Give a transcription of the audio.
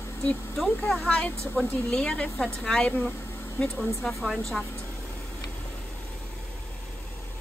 Die Dunkelheit und die Leere vertreiben mit unserer Freundschaft.